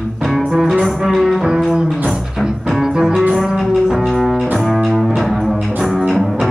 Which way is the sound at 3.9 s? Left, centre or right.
Centre.